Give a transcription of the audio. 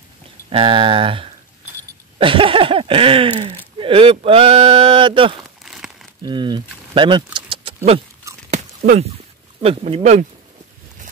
ອຶບ ໂຕ ໄປມຶງ ເບິ່ງ ເບິ່ງ ເບິ່ງ ມັນນີ້ເບິ່ງ.